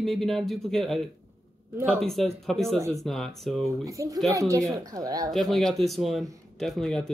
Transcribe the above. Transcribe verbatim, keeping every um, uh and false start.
Maybe not a duplicate. I, No, Puppy says Puppy says no way. it's not. So we I think we got a definitely got different color elephant. Definitely got this one. Definitely got this.